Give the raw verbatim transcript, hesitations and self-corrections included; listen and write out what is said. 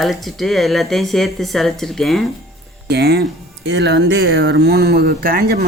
சலிச்சிட்டு எல்லாத்தையும் சேர்த்து சலிச்சிருக்கேன். இதில் வந்து ஒரு மூணு முக காஞ்ச.